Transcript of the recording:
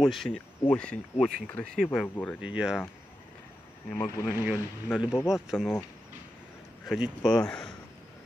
Осень, осень очень красивая в городе. Я не могу на нее налюбоваться, но ходить по